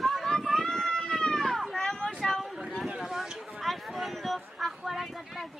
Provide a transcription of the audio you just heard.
Vamos a un rincón al fondo a jugar a cartas.